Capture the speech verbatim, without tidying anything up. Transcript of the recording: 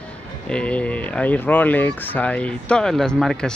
Eh, hay Rolex, hay todas las marcas.